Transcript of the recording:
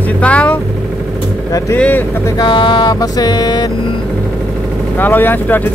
Digital. Jadi ketika mesin kalau yang sudah di